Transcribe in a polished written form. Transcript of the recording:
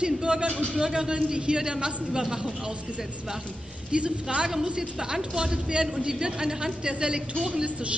Den Bürgern und Bürgerinnen, die hier der Massenüberwachung ausgesetzt waren. Diese Frage muss jetzt beantwortet werden und die wird anhand der Selektorenliste.